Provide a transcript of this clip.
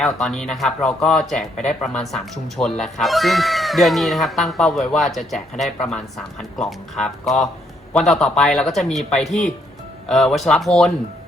ตอนนี้นะครับเราก็แจกไปได้ประมาณ 3 ชุมชนแล้วครับ ซึ่งเดือนนี้นะครับตั้งเป้าไว้ว่าจะแจกให้ได้ประมาณ 3,000 กล่องครับ ก็วันต่อๆไปเราก็จะมีไปที่ วัชรพล